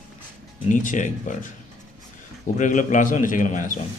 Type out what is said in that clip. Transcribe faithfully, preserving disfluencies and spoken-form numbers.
নিচে একবার। উপরে গেলে প্লাস ওয়ান, নিচে গেলে মাইনাস ওয়ান।